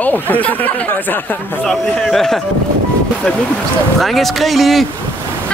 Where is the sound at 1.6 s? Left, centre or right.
Centre.